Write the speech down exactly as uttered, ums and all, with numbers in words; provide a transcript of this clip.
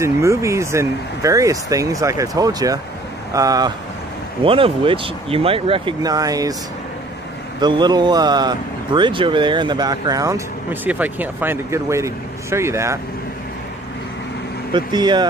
In movies and various things, like I told you. Uh, one of which you might recognize the little uh, bridge over there in the background. Let me see if I can't find a good way to show you that. But the uh,